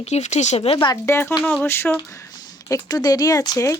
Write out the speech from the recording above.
Gift হিসেবে। Birthday এখনও অবশ্য একটু দেরি আছে।